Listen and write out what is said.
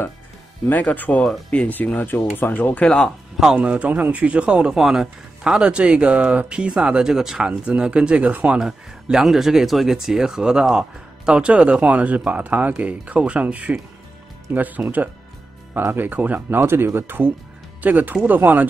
Megatron 变形呢就算是 OK 了啊。炮呢装上去之后的话呢，它的这个披萨的这个铲子呢，跟这个的话呢，两者是可以做一个结合的啊。到这的话呢，是把它给扣上去，应该是从这把它给扣上，然后这里有个凸，这个凸的话呢。